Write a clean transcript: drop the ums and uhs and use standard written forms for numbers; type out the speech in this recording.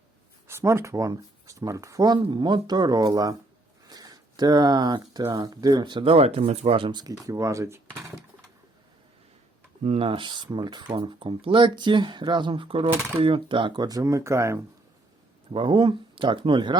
Смартфон. Смартфон Motorola. Так, дивимося. Давайте ми зважимо, скільки важить наш смартфон в комплекті разом з коробкою. Так, отже, вмикаємо вагу. Так, 0 грам.